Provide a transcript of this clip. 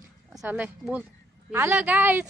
अच्छा ले, बोल। Hello guys.